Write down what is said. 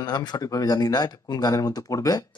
আমি সঠিকভাবে জানি না এটা কোন গানের মধ্যে পড়বে।